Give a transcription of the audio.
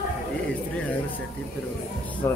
Jadi istri harus jadi prioritas.